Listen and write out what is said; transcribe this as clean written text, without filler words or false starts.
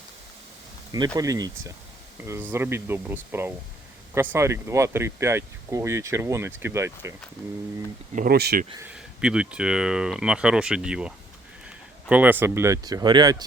Не полініться, зробіть добру справу. Косарик 2, 3, 5, в кого є червонець, кидайте. Гроші підуть на хороше діло. Колеса, блядь, горять.